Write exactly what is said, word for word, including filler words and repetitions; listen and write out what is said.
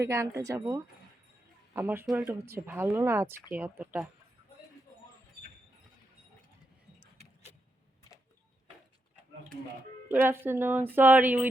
আনতে যাব। আমার শরীরটা হচ্ছে ভালো না আজকে অতটা। Good afternoon. Sorry, we.